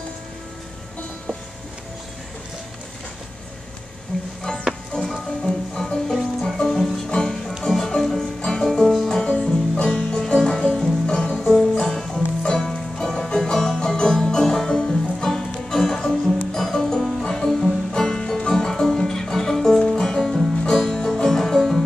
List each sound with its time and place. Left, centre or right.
4.1 s music: centre
7.1 s music: centre
8.7 s music: centre
9.3 s music: centre